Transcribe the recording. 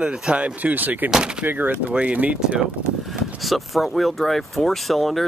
At a time too, so you can configure it the way you need to. It's a front wheel drive 4-cylinder.